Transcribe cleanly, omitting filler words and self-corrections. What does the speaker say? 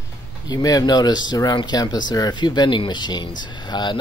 You may have noticed around campus there are a few vending machines.